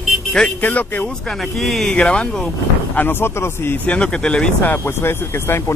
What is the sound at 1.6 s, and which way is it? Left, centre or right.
Speech, centre.